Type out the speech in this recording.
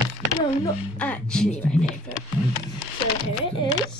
Well, not actually my favourite. So here it is.